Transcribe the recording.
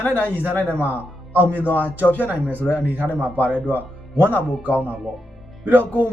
လိုက်တိုင်းရင်ဆိုင်လိုက်တိုင်းမှာအောင်မြင်သွားကျော်ဖြတ်နိုင်မယ်ဆိုတဲ့အနေအထားတွေမှာပါတဲ့အတွက်ဝမ်းသာဖို့ကောင်းတာပေါ့။ပြီးတော့ကို။